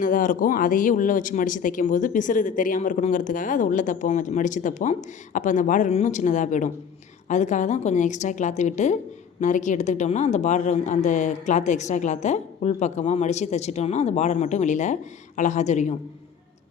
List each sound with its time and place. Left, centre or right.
0.0 s speech: left